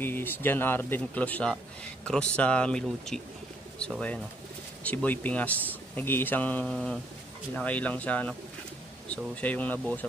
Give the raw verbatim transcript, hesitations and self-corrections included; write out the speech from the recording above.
Is John Arden close sa cross sa Milucci. So ayan o. Si Boy Pingas. Nag-iisang pinakailang siya, no. So siya yung nabuo sa